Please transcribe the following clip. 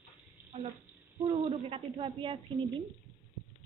অলপ সৰু সৰুকৈ কাটি থোৱা পিঁয়াজখিনি দিম।